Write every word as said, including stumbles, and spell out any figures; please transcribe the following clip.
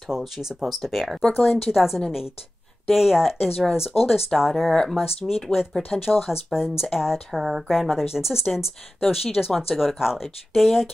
Told she's supposed to bear. Brooklyn, two thousand eight. Daya, Isra's oldest daughter, must meet with potential husbands at her grandmother's insistence, though she just wants to go to college. Daya